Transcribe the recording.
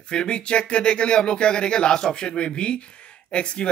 फिर भी चेक करने के लिए हम लोग क्या करेंगे, लास्ट ऑप्शन में भी x की।